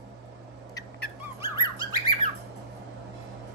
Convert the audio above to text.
(no speech)